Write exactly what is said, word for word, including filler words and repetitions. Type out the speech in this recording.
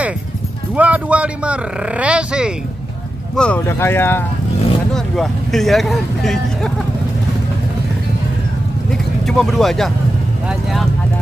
dua dua lima Racing. Wah, udah kayak anuan gua. Iya kan? Iya. Ini cuma berdua aja. Banyak ada.